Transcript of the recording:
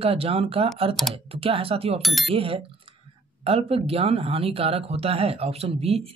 का जान का अर्थ है। तो क्या है साथियों? ऑप्शन ए है अल्प ज्ञान हानिकारक होता है, ऑप्शन बी।